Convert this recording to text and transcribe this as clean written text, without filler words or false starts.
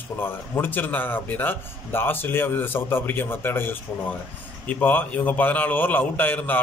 பண்ணுவாங்க. முடிச்சிருந்தாங்க அப்படின்னா இந்த ஆஸ்திரேலியா சவுத் ஆப்பிரிக்கா மெத்தடை யூஸ் பண்ணுவாங்க. இப்போ இவங்க 14 ஓவரில் அவுட் ஆயிருந்தாலும்.